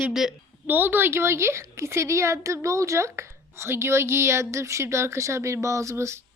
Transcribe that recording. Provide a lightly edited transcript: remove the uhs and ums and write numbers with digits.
Şimdi ne oldu Huggy Wuggy? Seni yendim, ne olacak? Huggy Wuggy'yi yendim. Şimdi arkadaşlar benim ağzıma.